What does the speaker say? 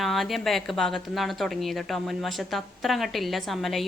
ആദ്യം ബാക്ക് ഭാഗത്തു നിന്നാണ് തുടങ്ങിയത് കേട്ടോ. മുൻവശത്ത് അത്ര അങ്ങോട്ടില്ല ചമ്മല.